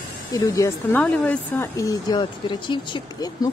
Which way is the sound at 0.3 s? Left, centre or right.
Centre.